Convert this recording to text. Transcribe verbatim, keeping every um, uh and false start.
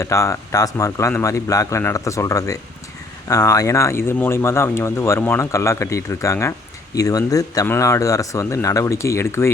டா டாஸ்மார்க்லாம் இந்த மாதிரி பிளாக்கில் நடத்த சொல்கிறது. ஏன்னா இது மூலிமா தான் அவங்க வந்து வருமானம் கல்லா கட்டிகிட்டு இருக்காங்க. இது வந்து தமிழ்நாடு அரசு வந்து நடவடிக்கை எடுக்கவே.